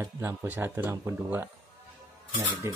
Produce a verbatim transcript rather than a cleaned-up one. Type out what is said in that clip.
Lampu satu, lampu dua. Nah,